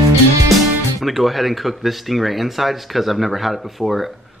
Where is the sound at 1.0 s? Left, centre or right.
Centre.